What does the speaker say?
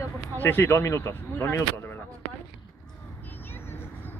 Por favor. Sí, 2 minutos, 2 minutos, de verdad.